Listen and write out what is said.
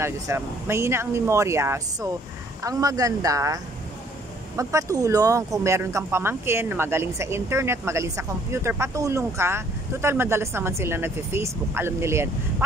Mahina ang memorya. So, ang maganda, magpatulong. Kung meron kang pamangkin na magaling sa internet, magaling sa computer, patulong ka. Total, madalas naman sila nagfe-Facebook. Alam nila yan.